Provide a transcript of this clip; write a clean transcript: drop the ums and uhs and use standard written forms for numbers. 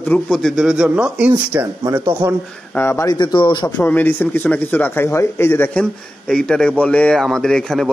রোগ প্রতিরোধের জন্য ইনস্ট্যান্ট, মানে তখন বাড়িতে তো সবসময় মেডিসিন কিছু না কিছু রাখাই হয়। এই যে দেখেন, এইটারে বলে আমাদের এখানে।